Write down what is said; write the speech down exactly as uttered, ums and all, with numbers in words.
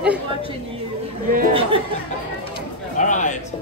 Watching you. Yeah. All right.